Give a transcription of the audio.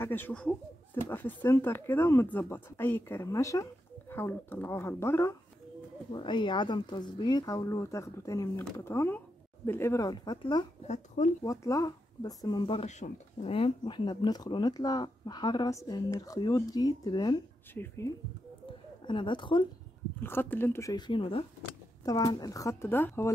حاجة شوفوا تبقى في ال center كده ومتظبطه. اي كرمشه حاولوا تطلعوها لبره، واي عدم تظبيط حاولوا تاخدوا تاني من البطانة. بالابره والفتله هدخل واطلع بس من بره الشنطة، تمام. وإحنا بندخل ونطلع نحرص ان الخيوط دي تبان. شايفين أنا بدخل في الخط اللي انتوا شايفينه ده، طبعا الخط ده هو.